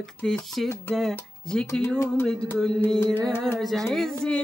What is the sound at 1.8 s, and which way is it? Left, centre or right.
Speech, left.